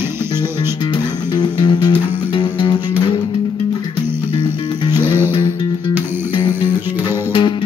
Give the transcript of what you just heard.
Jesus is Lord. Jesus is Lord.